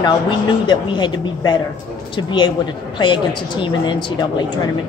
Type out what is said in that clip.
We knew that we had to be better to be able to play against a team in the NCAA tournament.